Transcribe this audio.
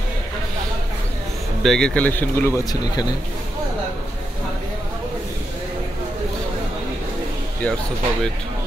ব্যাগের কালেকশনগুলো পাচ্ছেন এখানে। Air sofa bed.